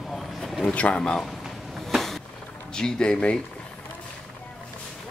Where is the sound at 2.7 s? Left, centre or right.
Centre.